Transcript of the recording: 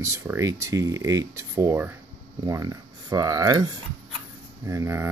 For AT8415. And